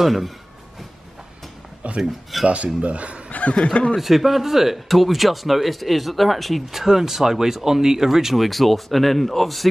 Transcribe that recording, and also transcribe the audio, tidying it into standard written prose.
Burn them. I think that's even better. Doesn't look too bad, does it? So what we've just noticed is that they're actually turned sideways on the original exhaust, and then obviously